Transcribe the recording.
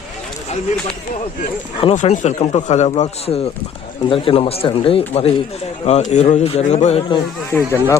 Hello friends, welcome to Khaja blogs. అందరికీ నమస్తే అండి. మరి ఈరోజు జరగబోయేటువంటి జెండా.